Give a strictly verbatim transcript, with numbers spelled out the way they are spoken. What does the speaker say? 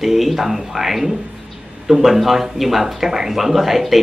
Chỉ tầm khoảng trung bình thôi, nhưng mà các bạn vẫn có thể tìm.